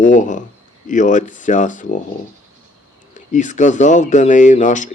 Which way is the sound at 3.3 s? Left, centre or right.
Left.